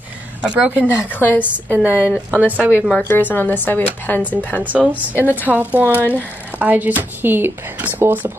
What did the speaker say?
A broken necklace, and then on this side we have markers, and on this side we have pens and pencils. In the top one, I just keep school supplies.